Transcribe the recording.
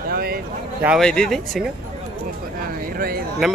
55. ఇది single? 25. Number.